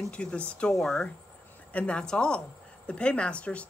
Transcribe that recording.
Into the store, and that's all. The paymasters